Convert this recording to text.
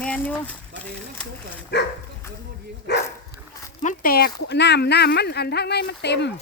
แมนอยู่ มันแตกน้ำมันอันทางในมันเต็ม